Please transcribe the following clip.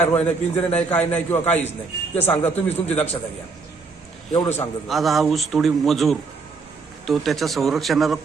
कारवाई नाही, पिंजरे नाही, काय नाही किंवा काहीच नाही. ते सांगतात तुम्हीच तुमची दक्षता घ्या, एवढं सांगतात. आज हा ऊसतोडी मजूर तो त्याच्या संरक्षणाला.